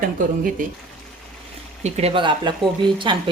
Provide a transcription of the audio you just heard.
करून घेते. इकडे बघा, आपला कोबी छान.